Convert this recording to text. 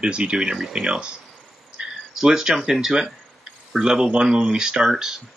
Busy doing everything else. So let's jump into it. For level 1, when we start,